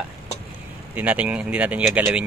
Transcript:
Hindi natin gagalawin.